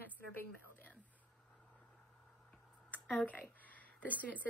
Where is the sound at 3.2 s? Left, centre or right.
Left.